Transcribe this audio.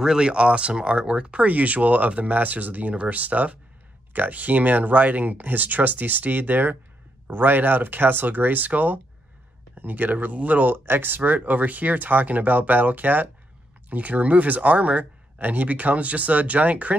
Really awesome artwork, per usual, of the Masters of the Universe stuff. You've got He-Man riding his trusty steed there, right out of Castle Greyskull. And you get a little expert over here talking about Battle Cat. And you can remove his armor, and he becomes just a giant